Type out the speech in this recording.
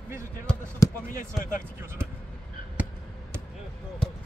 Миша, тебе надо что-то поменять в своей тактике уже.